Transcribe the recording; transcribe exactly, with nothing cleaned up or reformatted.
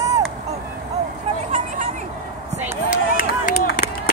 Oh, oh, hurry, hurry, hurry!